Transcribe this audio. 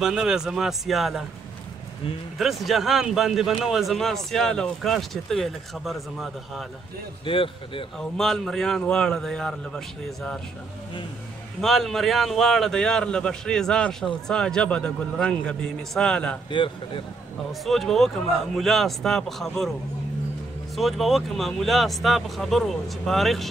به نه وې زما سیاله، درس جهان باندې به نه وه زما سیاله، او کاش چې ته وې لږ خبر زما د حاله. ډېر ښه، ډېر. او مال مریان واړه د یار له بشرې زار شه، مال مریان واړه د یار له بشرې زار شه، او څه عجبه د ګل رنګه بې مثاله. ډېر ښه، ډېر. او سوچ به وکړم مولا ستا په خبرو، سوچ به وکړم مولا ستا په خبرو چې فارغ.